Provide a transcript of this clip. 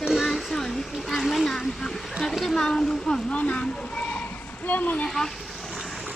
จะมาสอนวิธีการว่ายน้ำนะคะเราก็จะมาดูของว่ายน้ำ เริ่มเลยนะคะ